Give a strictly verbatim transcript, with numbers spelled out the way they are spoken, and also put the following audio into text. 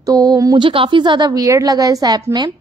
तो मुझे काफ़ी ज़्यादा वियर्ड लगा इस ऐप में।